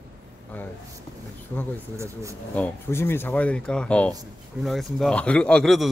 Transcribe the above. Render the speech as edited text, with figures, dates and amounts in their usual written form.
아, 네, 조사가 있어가지고 조심히 잡아야 되니까 고민하겠습니다. 그래도.